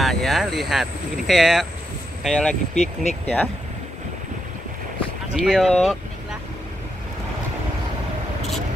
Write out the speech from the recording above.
Ya, lihat. Ini kayak lagi piknik ya. Gio.